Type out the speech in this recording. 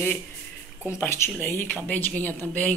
Compartilha aí, acabei de ganhar também.